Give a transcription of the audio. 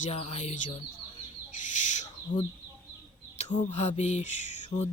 আয়োজন শুদ্ধভাবে।